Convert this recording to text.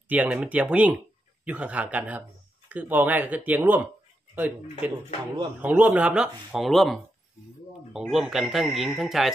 เตียงเนี่ยมันเตียงผู้หญิงอยู่ข้างๆกันครับ คือบอกง่ายก็คือเตียงร่วม เอ้ยเป็น ห้องร่วม ห้องร่วมนะครับเนาะห้องร่วม ห้องร่วมกันทั้งหญิงทั้งชาย